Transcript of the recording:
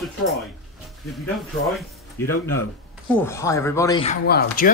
To try. If you don't try, you don't know. Oh, hi everybody. Wow,